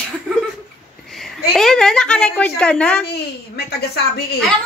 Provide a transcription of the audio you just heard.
Ayan na, naka-record ka na. May tagasabi eh. Alam.